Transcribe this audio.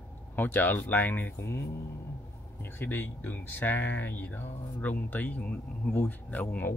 Hỗ trợ làn này cũng nhiều khi đi đường xa gì đó rung tí cũng vui, đỡ buồn ngủ.